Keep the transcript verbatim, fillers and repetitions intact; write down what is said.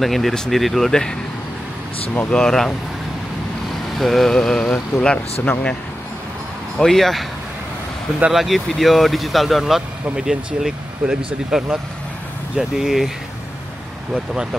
Senengin diri sendiri dulu deh. Semoga orang ketular senangnya. Oh iya, bentar lagi video digital download Komedian Cilik udah bisa di-download. Jadi buat teman-teman.